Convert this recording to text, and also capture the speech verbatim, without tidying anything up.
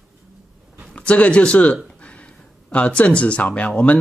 这个就是呃正子扫描，我们。